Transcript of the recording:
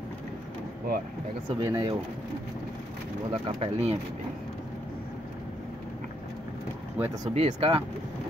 Bora, pega subindo aí, eu vou da capelinha, bebê. Aguenta subir esse carro?